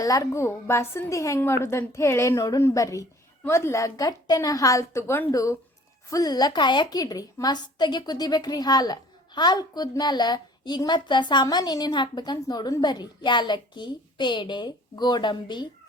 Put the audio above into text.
ಎಲ್ಲಾರ್ಗೂ ಬಾಸುಂದಿ ಹೆಂಗೆ ಮಾಡೋದಂತ ಹೇಳಿ ನೋಡುನ್ ಬರ್ರಿ. ಮೊದ್ಲ ಗಟ್ಟೆನ ಹಾಲು ತಗೊಂಡು ಫುಲ್ಲ ಕಾಯಾಕಿಡ್ರಿ. ಮಸ್ತಾಗಿ ಕುದಿಬೇಕ್ರಿ ಹಾಲು. ಹಾಲು ಕುದ್ಮ್ಯಾಲ ಈಗ ಮತ್ತು ಸಾಮಾನು ಏನೇನು ಹಾಕ್ಬೇಕಂತ ನೋಡುನ್ ಬರ್ರಿ. ಯಾಲಕ್ಕಿ, ಪೇಡೆ, ಗೋಡಂಬಿ.